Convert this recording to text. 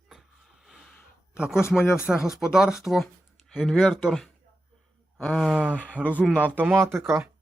Так, ось моє все господарство, інвертор, розумна автоматика.